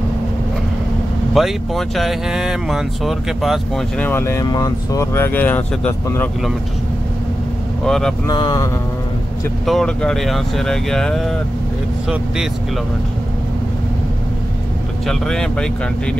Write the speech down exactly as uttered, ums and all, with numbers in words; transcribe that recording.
भाई पहुंच आए हैं मंदसौर के पास, पहुंचने वाले हैं। मंदसौर रह गए यहाँ से दस पंद्रह किलोमीटर और अपना चित्तौड़गढ़ यहाँ से रह गया है एक सौ तीस किलोमीटर। तो चल रहे हैं भाई कंटिन्यू।